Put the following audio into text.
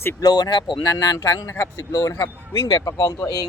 10 โลนะครับผมนานๆครั้งนะครับ 10 โลนะครับวิ่งแบบประคองตัวเอง